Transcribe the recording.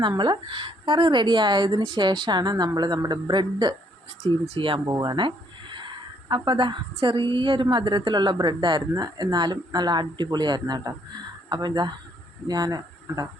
നമ്മൾ കറി റെഡി ആയതിന് ശേഷമാണ് നമ്മൾ നമ്മുടെ ബ്രെഡ് സ്റ്റീം ചെയ്യാൻ പോവുകയാണ്. അപ്പോൾ അതാ ചെറിയൊരു മധുരത്തിലുള്ള ബ്രെഡായിരുന്നു, എന്നാലും നല്ല അടിപൊളിയായിരുന്നു കേട്ടോ. അപ്പോൾ ഇതാ ഞാൻ കേട്ടോ.